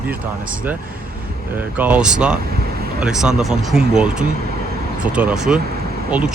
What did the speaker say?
Bir tanesi de Gauss'la Alexander von Humboldt'un fotoğrafı. Oldukça